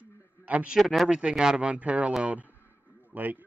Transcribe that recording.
I'm shipping everything out of Unparalleled. Like,